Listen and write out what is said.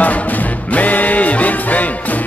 Made in Spain.